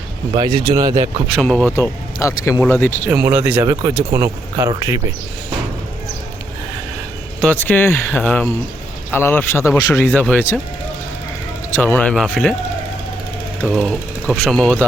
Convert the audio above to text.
বাইজিদ জুনায়েদ এক খুব সম্ভবত আজকে মুলাদি যাবে কোনো কারো ট্রিপে। তো আজকে আলালাফ শতবর্ষ রিজার্ভ হয়েছে চরমোনাই মাহফিলে। তো খুব সম্ভবত।